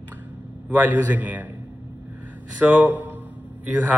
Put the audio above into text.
while using AI. So you have